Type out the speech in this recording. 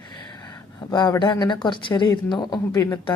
അപ്പോൾ അവിടെ അങ്ങനെ കുറച്ച് നേരം ഇരുന്നു. പിന്നെ.